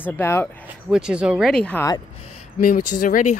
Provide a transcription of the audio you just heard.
About, which is already hot. I mean, which is already